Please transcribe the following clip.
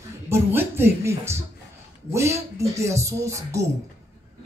But when they meet, where do their souls go?